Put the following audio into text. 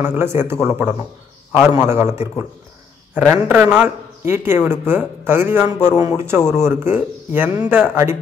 கணக்கில் சேர்த்து கொள்ளப்படணும் 6 மாத காலத்திற்குள். 2.5 நாள் ETA விடுப்பு தகுதியான பருவம் முடித்த ஒருவருக்கு எந்த